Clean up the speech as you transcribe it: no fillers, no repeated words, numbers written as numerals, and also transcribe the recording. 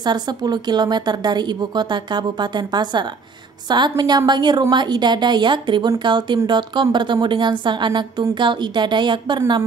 10 km dari ibu kota Kabupaten Paser. Saat menyambangi rumah Ida Dayak, tribunkaltim.com bertemu dengan sang anak tunggal Ida Dayak bernama